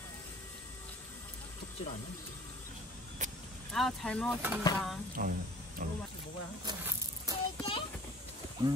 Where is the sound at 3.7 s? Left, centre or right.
Centre.